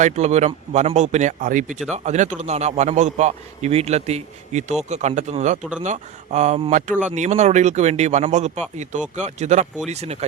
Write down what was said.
ആയിട്ടുള്ള വിവരം വനം വകുപ്പിനെ അറിയിപ്പിച്ചത്. അതിനെ തുടർന്നാണ് വനം വകുപ്പ് ഈ വീട്ടിലെത്തി ഈ തോക്ക് കണ്ടെത്തുന്നത്. തുടർന്ന് മറ്റുള്ള നിയമ നടപടികൾക്ക് വേണ്ടി വനം വകുപ്പ് ഈ തോക്ക് ചിതറ പോലീസിന്.